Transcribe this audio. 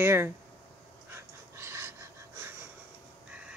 Hair.